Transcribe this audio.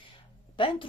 Pentru